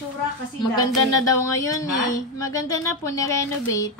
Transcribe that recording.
Maganda na daw ngayon eh. Maganda na po, ni-renovate.